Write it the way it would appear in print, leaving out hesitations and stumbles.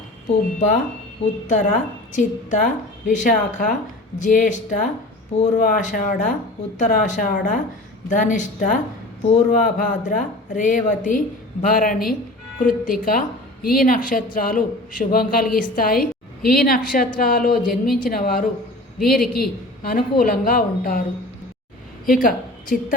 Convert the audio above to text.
పుబ్బ, ఉత్తర, చిత్త, విశాఖ, జ్యేష్ఠ, పూర్వాషాఢ, ఉత్తరాషాఢ, ధనిష్ట, పూర్వభాద్ర, రేవతి, భరణి, కృత్తిక ఈ నక్షత్రాలు శుభం కలిగిస్తాయి. ఈ నక్షత్రాల్లో జన్మించిన వారు వీరికి అనుకూలంగా ఉంటారు. ఇక చిత్త.